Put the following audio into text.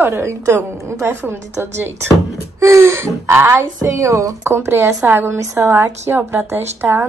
Então, um perfume de todo jeito. Ai, senhor. Comprei essa água micelar aqui, ó, pra testar.